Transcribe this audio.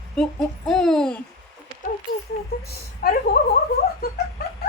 उ, उ, उ. अरे हो हो हो.